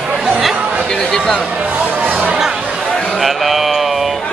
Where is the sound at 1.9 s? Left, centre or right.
Right.